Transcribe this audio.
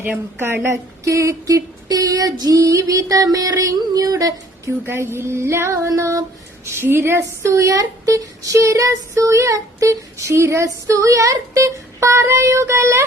കണക്കെ കിട്ടിയ ജീവിതമെറിഞ്ഞുടയ്ക്കുകയില്ല നാം. ശിരസ്സുയർത്തി, ശിരസ്സുയർത്തി, ശിരസ്സുയർത്തി പറയുക.